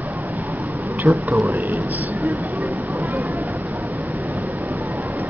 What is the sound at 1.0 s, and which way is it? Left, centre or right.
Speech, right.